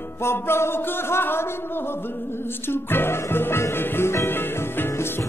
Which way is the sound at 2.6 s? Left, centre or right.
Left.